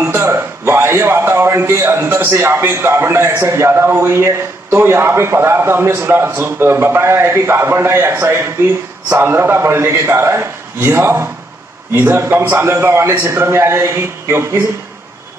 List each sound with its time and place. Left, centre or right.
0.0 s a man's voice: right